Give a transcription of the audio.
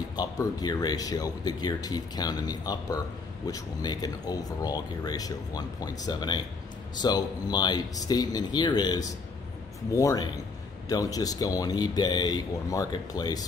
The upper gear ratio, the gear teeth count in the upper, which will make an overall gear ratio of 1.78. So my statement here is, warning, don't just go on eBay or Marketplace.